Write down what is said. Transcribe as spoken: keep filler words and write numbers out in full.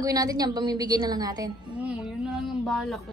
Gawin natin yan, pamibigay na lang natin. Hmm, yun na lang yung balak.